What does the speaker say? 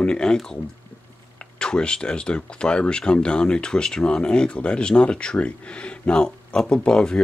The ankle twist as the fibers come down, they twist around the ankle. That is not a tree. Now, up above here,